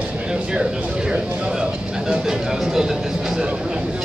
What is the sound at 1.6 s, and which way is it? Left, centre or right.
Music, centre.